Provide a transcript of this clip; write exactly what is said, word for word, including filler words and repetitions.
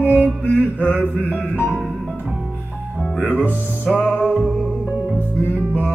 Won't be heavy with the South in my